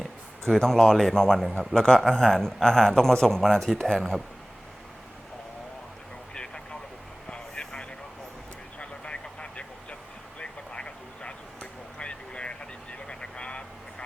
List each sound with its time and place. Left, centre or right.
0.0 s a man's voice: centre
6.3 s vehicle: centre
10.4 s a sound: centre